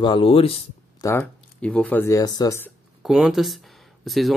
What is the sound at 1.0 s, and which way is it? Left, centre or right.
Speech, centre.